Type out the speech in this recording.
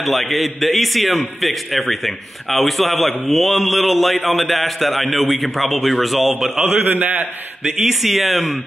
Like the ECM fixed everything. We still have like one little light on the dash that I know we can probably resolve, but other than that, the ECM